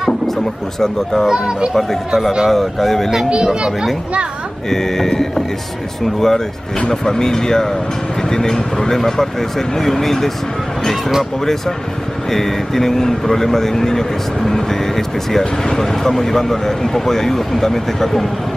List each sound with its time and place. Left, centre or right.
1.3 s speech: right
1.7 s a man's voice: centre
3.3 s speech: right
4.6 s speech: centre
12.3 s speech: centre